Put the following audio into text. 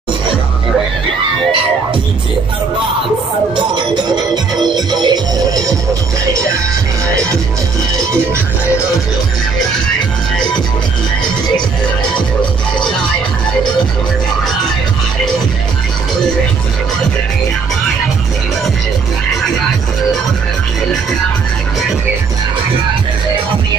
DJ Arbaaz.